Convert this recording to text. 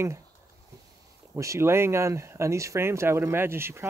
Was she laying on these frames? I would imagine she probably.